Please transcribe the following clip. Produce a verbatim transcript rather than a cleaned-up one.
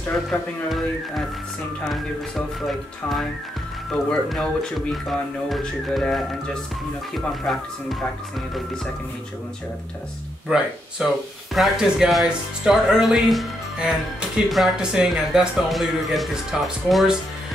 Start prepping early, at the same time give yourself like time, but work, know what you're weak on, know what you're good at, and just you know keep on practicing and practicing. It'll be second nature once you're at the test. Right, so practice, guys. Start early and keep practicing, and that's the only way to get these top scores.